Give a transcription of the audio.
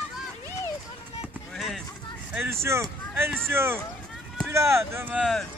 Oui. Hey Lucio, hey Lucio, je suis là, dommage.